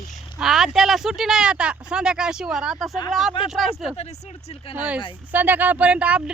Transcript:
हा, त्याला सुट्टी नाही आता संध्याकाळ शिवार. आता सगळं अपडेट राहायचं. तरी सोडशील का नाही होय, बाई? संध्याकाळपर्यंत अपडेट.